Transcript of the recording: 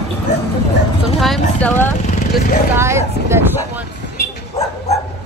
Sometimes Stella just decides that she wants to.